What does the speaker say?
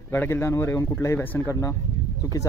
गडकिल्ल्यांवर येऊन कुठलंही व्यसन करणं चुकीचं.